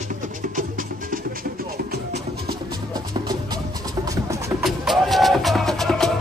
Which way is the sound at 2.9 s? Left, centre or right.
Centre.